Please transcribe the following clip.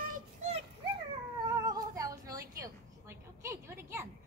Good girl. That was really cute. She's like, okay, do it again.